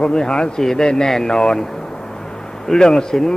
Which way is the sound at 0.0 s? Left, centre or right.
Centre.